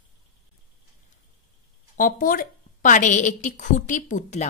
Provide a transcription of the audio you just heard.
অপর পারে একটি খুঁটি পুতলাম।